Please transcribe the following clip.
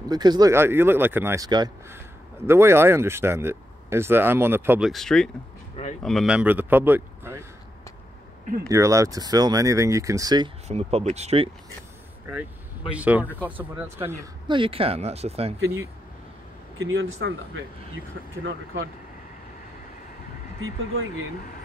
Because look, you look like a nice guy. The way I understand it is that I'm on a public street. Right. I'm a member of the public. Right. You're allowed to film anything you can see from the public street. Right. But you can't record someone else, can you? No, you can. That's the thing. Can you understand that bit? You cannot record people going in.